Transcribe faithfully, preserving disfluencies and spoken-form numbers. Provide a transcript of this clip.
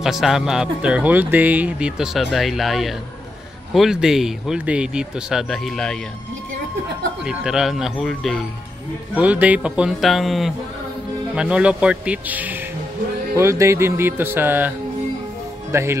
Kasama after whole day dito sa Dahilayan. Whole day, whole day dito sa Dahilayan. Literal na whole day. Whole day papuntang Manolo Fortich. Whole day din dito sa Dahilayan.